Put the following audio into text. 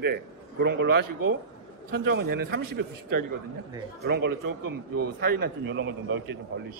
그런 걸로 하시고, 천정은 얘는 30에 90짜리거든요. 네. 그런 걸로 조금 요 사이나 좀 이런 걸 좀 넓게 좀 벌리시고.